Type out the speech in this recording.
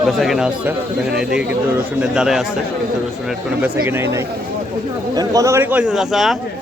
বেচা কেনা হচ্ছে। দেখেন এদিকে কিন্তু রসুনের দাঁড়ায় আছে, কিন্তু রসুনের কোনো বেচা কেনাই নাই। এখন কত করে কইছে চাচা?